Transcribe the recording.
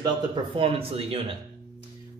About the performance of the unit.